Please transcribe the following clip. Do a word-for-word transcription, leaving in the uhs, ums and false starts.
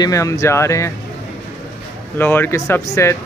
में हम जा रहे हैं लाहौर के सबसे।